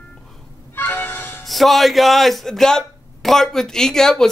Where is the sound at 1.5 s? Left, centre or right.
Centre.